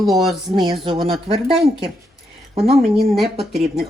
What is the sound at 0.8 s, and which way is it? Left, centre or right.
Speech, centre.